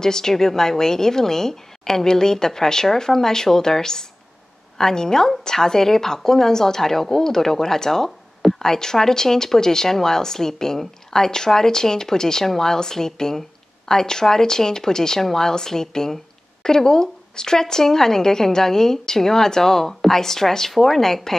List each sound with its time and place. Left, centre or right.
0.0 s a woman's voice: centre